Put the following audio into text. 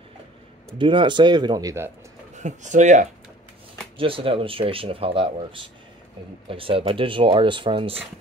Do not save, we don't need that. So yeah, just a demonstration of how that works. And like I said, my digital artist friends,